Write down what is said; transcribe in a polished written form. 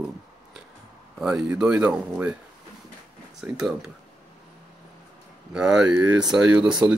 Aí, doidão, vamos ver. Sem tampa. Aí, saiu da solidão.